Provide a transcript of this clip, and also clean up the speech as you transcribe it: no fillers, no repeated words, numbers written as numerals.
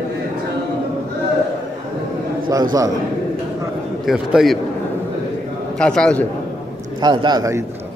صالح صالح، كيف طيب؟ تعال تعال شيخ، تعال تعال تعال.